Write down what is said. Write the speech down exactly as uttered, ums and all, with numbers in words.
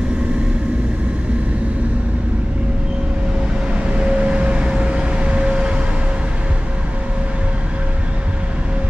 (no speech)